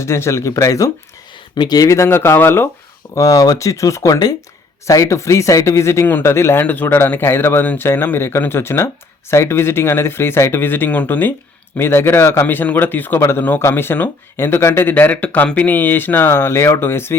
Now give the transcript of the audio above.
రెసిడెన్షియల్కి price. మీకు ఏ విధంగా కావాలో వచ్చి చూసుకోండి. Free site visiting ఉంటుంది. ల్యాండ్ చూడడానికి హైదరాబాద్ నుంచి అయినా మీరు ఎక్కడి నుంచి వచ్చినా సైట్ విజిటింగ్ అనేది free site visiting ఉంటుంది. మీ దగ్గర కమిషన్ కూడా తీసుకోబడదు, నో కమిషను. ఎందుకంటే ఇది డైరెక్ట్ కంపెనీ చేసిన లేఅవుట్, ఎస్వి.